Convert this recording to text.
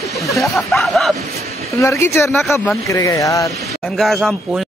तुम लड़की छेड़ना कब बंद करेगा यार? And guys, हम पहुंच